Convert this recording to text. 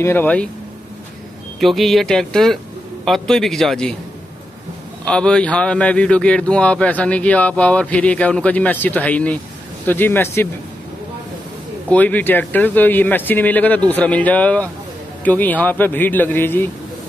मेरा भाई, क्योंकि ये ट्रैक्टर अब तो ही बिक जा जी। अब यहाँ मैं वीडियो घेर दूँ, आप ऐसा नहीं कि आप आओ और फिर ये क्या उनका जी मैसी तो है ही नहीं। तो जी मैसी कोई भी ट्रैक्टर तो ये मैसी नहीं मिलेगा तो दूसरा मिल जाएगा, क्योंकि यहाँ पे भीड़ लग रही है जी।